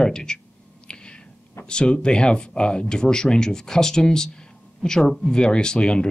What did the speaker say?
Heritage. So they have a diverse range of customs, which are variously under